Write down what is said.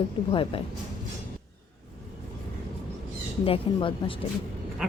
একটু ভয় পায়। দেখেন বদমাসটাকে।